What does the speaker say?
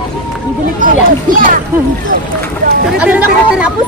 Bibilit ko yan. Ano na ko? Tapos.